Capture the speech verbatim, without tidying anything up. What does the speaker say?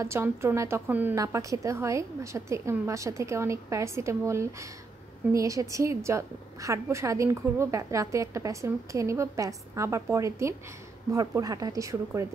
যন্ত্রণায় তখন নাপা খেতে হয়। বাসা থেকে বাসা থেকে অনেক প্যারাসিটামল নিয়ে এসেছি। হাঁটবো, সারাদিন ঘুরবো, রাতে একটা প্যারাসিটামল খেয়ে নিব, ব্যাস আবার পরের দিন ভরপুর হাঁটাহাঁটি শুরু করে।